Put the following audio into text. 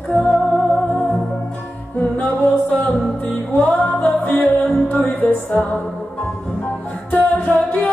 Una voz antigua de viento y de sal te.